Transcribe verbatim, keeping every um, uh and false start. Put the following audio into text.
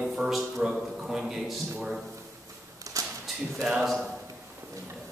First broke the CoinGate story, two thousand.